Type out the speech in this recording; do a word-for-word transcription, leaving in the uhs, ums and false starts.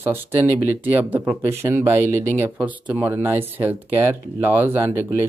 Sustainability of the profession by leading efforts to modernize healthcare laws and regulations.